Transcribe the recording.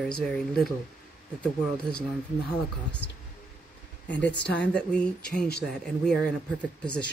There is very little that the world has learned from the Holocaust. And it's time that we change that, and we are in a perfect position.